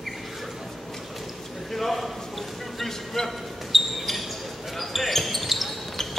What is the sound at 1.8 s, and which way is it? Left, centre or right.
Speech, centre.